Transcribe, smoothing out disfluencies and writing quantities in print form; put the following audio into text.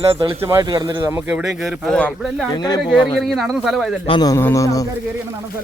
തെളിച്ചമായിട്ട് കിടന്നിട്ട് നമുക്ക് എവിടെയും കയറി പോവാം. ഇവിടെ എല്ലാം ആൾക്കാർ കയറി ഇറങ്ങി നടന്ന സ്ഥലമാണ് ഇതെല്ലാം. ആന്ന് ആന്ന് ആന്ന് ആന്ന്. ആൾക്കാർ കയറി ഇറങ്ങി നടന്ന സ്ഥലം.